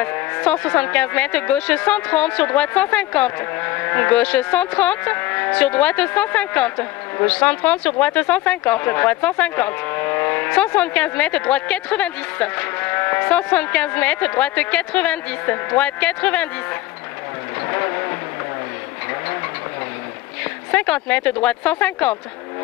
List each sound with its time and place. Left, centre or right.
0.0 s speech: left
3.6 s vehicle: left
4.1 s speech: left
5.1 s vehicle: left
5.6 s speech: left
13.3 s speech: left
17.6 s vehicle: left
20.7 s speech: left